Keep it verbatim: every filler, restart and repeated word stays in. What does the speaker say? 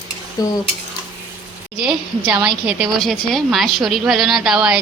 তো যে জামাই খেতে বসেছে, মায়ের শরীর ভালো না তাও।